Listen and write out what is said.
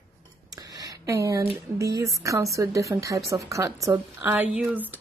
And these comes with different types of cuts. So I used